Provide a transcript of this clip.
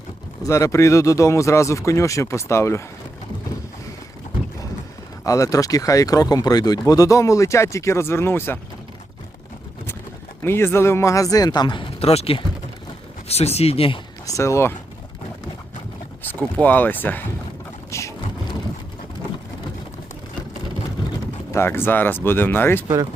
Зараз приїду додому, зразу в конюшню поставлю. Але трошки хай і кроком пройдуть, бо додому летять, тільки розвернувся. Ми їздили в магазин, там трошки в сусіднє село. Скупалися. Так, зараз будемо на рись переходити.